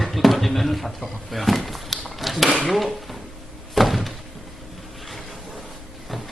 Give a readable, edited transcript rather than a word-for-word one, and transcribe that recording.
또 젖으면 다 들어갔고요. 마지막으로.